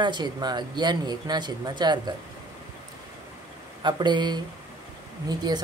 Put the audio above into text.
છેદમાં 11ની 1ના છેદમાં 4 ઘાત. આપણે નિત્ય.